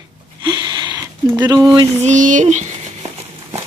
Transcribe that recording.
Друзі.